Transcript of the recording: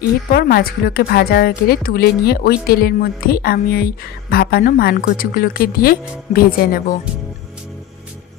এরপর মাছগুলোকে ভাজা হয়ে গেলে তুলে নিয়ে ওই তেলের মধ্যেই আমি ওই ভাপানো মানকচুগুলোকে দিয়ে ভেজে নেব।